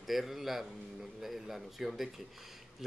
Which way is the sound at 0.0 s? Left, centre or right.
Centre.